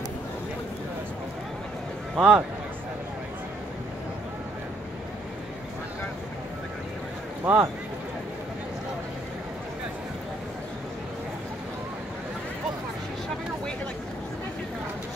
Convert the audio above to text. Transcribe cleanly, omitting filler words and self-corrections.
Mark. Mark. Oh fuck, she's shoving her weight like.